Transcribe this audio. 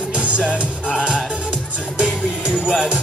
ที่ฉันอาจจะไม่มีวัน